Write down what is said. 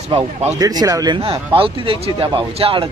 भाऊ पावती द्यायची. 150 लावले ना? हा, पावती द्यायची त्या भावाची आडत.